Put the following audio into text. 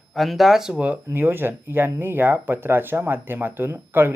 अंदाज व नियोजन यांनी या पत्राच्या माध्यमातून कळविले.